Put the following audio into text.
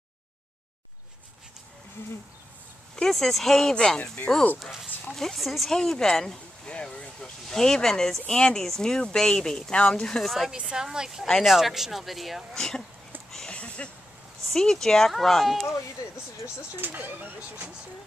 This is Haven. Ooh, this is Haven. Haven is Andy's new baby. Now I'm doing this like... You sound like an I know. Instructional video. See Jack run. Oh, you did. This is your sister? You did introduce your sister?